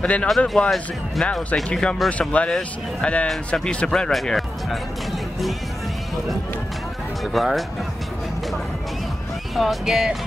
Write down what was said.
But then otherwise, that looks like cucumber, some lettuce, and then some piece of bread right here. The fire? I'll get.